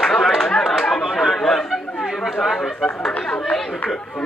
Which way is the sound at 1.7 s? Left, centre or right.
Centre.